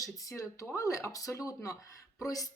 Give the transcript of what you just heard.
Ці ритуали абсолютно прості.